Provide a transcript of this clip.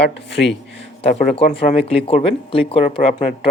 Free. তারপরে কনফার্মে click করবেন। ক্লিক করার পর আপনার।